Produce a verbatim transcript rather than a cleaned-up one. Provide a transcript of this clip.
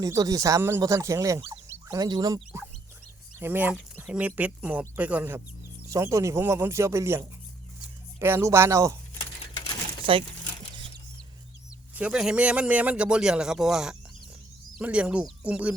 นี่ตัวที่สามมันบ่ทันแข็งแรงให้มันอยู่น้ำ ให้แม่ให้แม่เป็ดหมอบไปก่อนครับสองตัวนี้ผมว่าผมเสียวไปเลี้ยง ไปอนุบาลเอา ใส่ เสียวไปให้แม่มันแม่มันก็บ่เลี้ยงแหละครับเพราะว่า มันเลี้ยงลูกกลุ่มอื่น